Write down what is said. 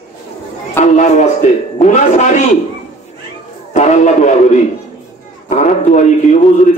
Allar waste guná sári tarálla dua gorí. Añárar dua ki óibo huzur,